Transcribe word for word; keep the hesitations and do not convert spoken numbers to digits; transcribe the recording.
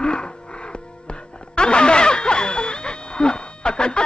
అక్క.